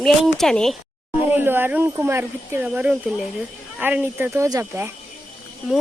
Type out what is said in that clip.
ಇಂಚನೆ ಮೂಲು ಅರುಣ್ ಕುಮಾರ್ ಪುತ್ತಿಲ ಬರುಂತುಲ್ಲೇರು ಅರಣಿತ ತೋಜಪ್ಪೆ.